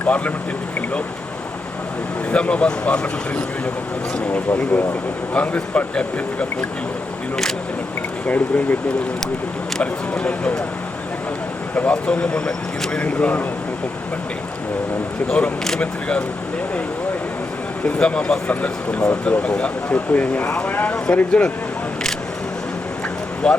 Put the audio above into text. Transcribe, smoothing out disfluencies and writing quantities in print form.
Parliament ఎన్నికల్లో Nizamabad parliamentary నియోజకవర్గంలో Congress party అభ్యర్థిగా పోటీలో నిలవబోతున్నటువంటి పరిస్థితులలో వాస్తవంగా మొన్న 22 నాడు బట్టి గౌరవ ముఖ్యమంత్రి గారు నిజామాబాద్ సందర్శించిన సందర్భంగా సార్ ఇటు చూడండి. వారి.